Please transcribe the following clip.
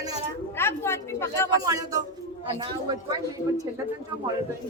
રામ પાંચમી પકડવા મળ્યો તો. ના હોય કોઈ નહીં, પણ છેલ્લે તને ચો મળ્યો તો?